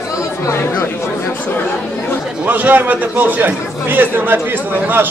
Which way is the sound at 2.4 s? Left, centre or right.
Right.